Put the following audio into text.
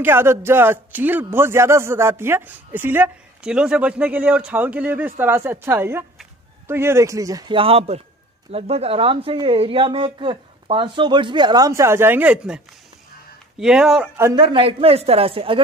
की आदत चील बहुत ज़्यादा सताती है, इसीलिए चीलों से बचने के लिए और छाँव के लिए भी इस तरह से अच्छा है ये। तो ये देख लीजिए, यहाँ पर लगभग आराम से ये एरिया में एक 500 बर्ड्स भी आराम से आ जाएंगे इतने ये है। और अंदर नाइट में इस तरह से अगर।